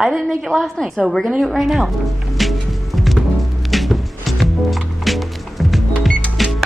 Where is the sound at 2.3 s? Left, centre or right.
Centre.